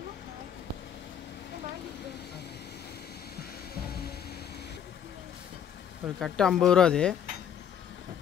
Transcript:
ஒரு கட்டு 50 ரூபா அது.